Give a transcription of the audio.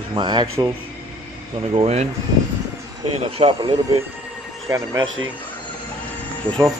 My axles gonna go in, clean the shop a little bit. It's kind of messy. So.